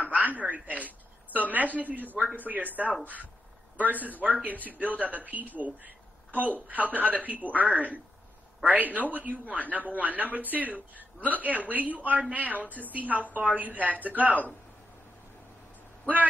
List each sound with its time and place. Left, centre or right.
0.0 s a sound: right
2.4 s speech: right
6.7 s speech: right